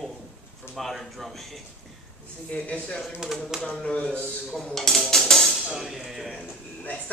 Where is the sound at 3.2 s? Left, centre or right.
Centre.